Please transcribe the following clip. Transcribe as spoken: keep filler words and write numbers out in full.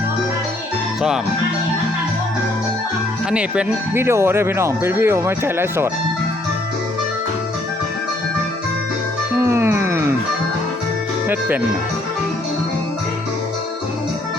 ซ้อม อันนี้เป็นวิดีโอด้วยพี่น้อง เป็นวิดีโอไม่ใช่ไลฟ์สด อืมเฮ็ดเป็นน่ะ